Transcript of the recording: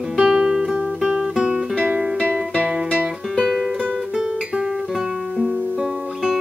(no speech)